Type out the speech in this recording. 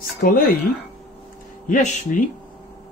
Z kolei, jeśli